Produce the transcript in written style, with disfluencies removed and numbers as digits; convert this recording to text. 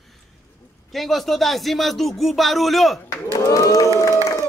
Quem gostou das rimas do Gu, barulho?